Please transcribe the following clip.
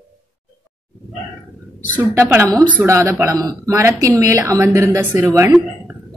சுட்ட பழமும் சுடாத பழமும். மரத்தின் மேல் அமர்ந்திருந்த சிறுவன்.